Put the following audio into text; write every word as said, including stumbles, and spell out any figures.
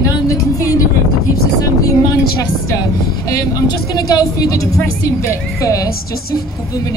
I'm the convener of the People's Assembly in Manchester. Um, I'm just going to go through the depressing bit first, just a couple of minutes.